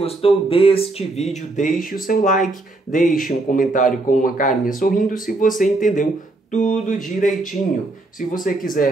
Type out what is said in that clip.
Gostou deste vídeo, deixe o seu like, deixe um comentário com uma carinha sorrindo se você entendeu tudo direitinho. Se você quiser